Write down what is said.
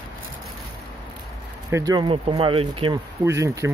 Идем мы по маленьким узеньким